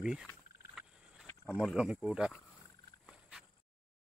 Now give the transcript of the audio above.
ବି ଆମର୍ ଜମି କୋଉଟା।